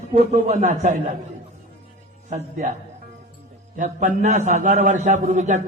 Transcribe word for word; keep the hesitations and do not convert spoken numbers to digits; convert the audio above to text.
पोटोबा नाचायला लागले. सध्या या पन्नास हजार वर्षापूर्वीच्या.